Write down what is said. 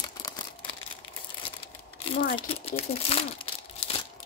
No, I can't get this out.